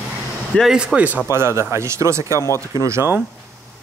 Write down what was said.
E aí ficou isso, rapaziada. A gente trouxe aqui a moto aqui no João.